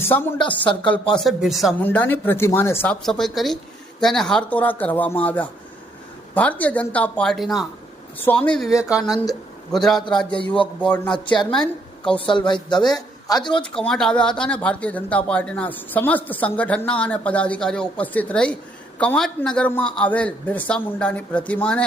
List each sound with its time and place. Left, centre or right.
0.0 s a woman's voice: centre
12.5 s a man's voice: centre
13.7 s speech: centre